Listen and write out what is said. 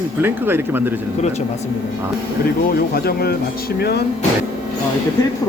Blank가 이렇게 만들어지는 거예요? 그렇죠, 맞습니다. 아. 그리고 이 과정을 마치면 이렇게 테이프로.